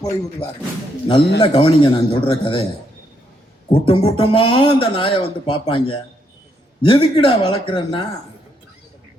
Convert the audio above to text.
போய் விடுவார்கள். நல்லா கவனிங்க நான் சொல்ற கதையை. கூட்டம் கூட்டமா அந்த நாயை வந்து பார்ப்பாங்க. எதுக்குடா வளர்க்குறேன்னா,